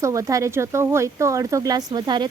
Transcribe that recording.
વધારે જોતો હોય તો અડધો ગ્લાસ વધારે.